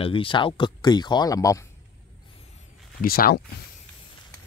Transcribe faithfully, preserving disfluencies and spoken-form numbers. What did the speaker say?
Ghi sáu cực kỳ khó làm bông. Ghi sáu.